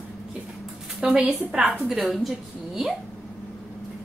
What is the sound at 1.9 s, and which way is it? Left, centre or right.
Speech, centre.